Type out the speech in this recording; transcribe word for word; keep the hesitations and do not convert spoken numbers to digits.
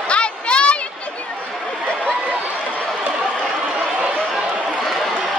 I know you.